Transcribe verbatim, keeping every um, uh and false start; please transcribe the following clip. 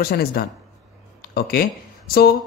Is done. Okay, so.